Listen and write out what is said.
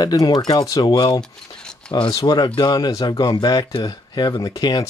That didn't work out so well. So what I've done is I've gone back to having the can